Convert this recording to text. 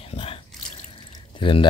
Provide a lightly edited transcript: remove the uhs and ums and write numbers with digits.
Nah, direndam.